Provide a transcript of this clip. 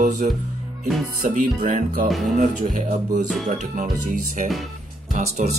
इन सभी ब्रांड का ओनर जो है अब ज़ेब्रा टेक्नोलॉजीज है। खासतौर से।